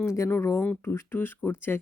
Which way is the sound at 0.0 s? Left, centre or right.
Left.